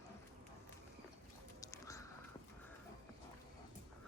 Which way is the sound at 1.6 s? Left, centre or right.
Centre.